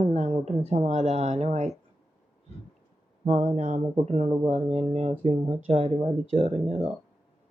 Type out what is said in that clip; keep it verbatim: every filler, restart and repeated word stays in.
അണ്ണാൻകുട്ടന് സമാധാനമായി. അവൻ ആമക്കുട്ടനോട് പറഞ്ഞു, എന്നെ ആ സിംഹച്ചാരി വലിച്ചെറിഞ്ഞതാ.